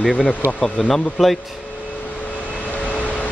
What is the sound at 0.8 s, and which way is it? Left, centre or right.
Speech, centre.